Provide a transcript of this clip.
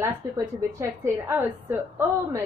Last people to be checked in. I was so, oh my.